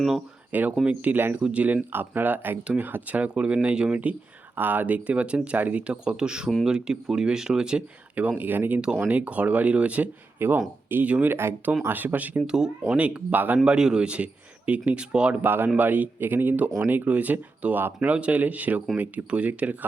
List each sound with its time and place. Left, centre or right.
0.5 s speech: right
1.4 s speech: centre
1.6 s speech: right; by 7.9 s centre
8.1 s speech: right
8.4 s speech: right
10.3 s speech: right
11.0 s speech: right
11.3 s speech: right
11.9 s speech: right
12.5 s speech: centre
12.9 s speech: right
13.7 s speech: centre
15.4 s speech: right